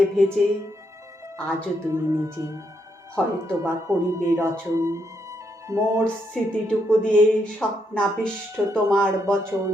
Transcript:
ভেজে আজও তুমি নিজে হয়তোবা করিবে রচন, মোর স্মৃতিটুকু দিয়ে স্বপ্নাবিষ্ট তোমার বচন।